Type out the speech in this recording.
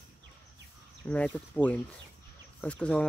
На этот point. Как сказала.